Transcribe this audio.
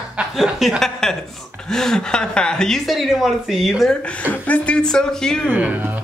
Yes. You said you didn't want to see either. This dude's so cute. Yeah.